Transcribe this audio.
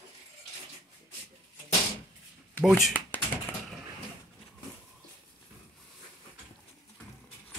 Bootje.